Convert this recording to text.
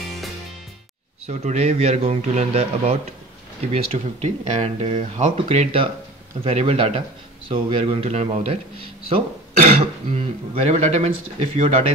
So today we are going to learn about EBS 250 and how to create the variable data. So we are going to learn about that. So variable data means if your data